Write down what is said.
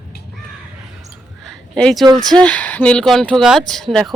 এই চলছে নীলকণ্ঠ গাছ, দেখো।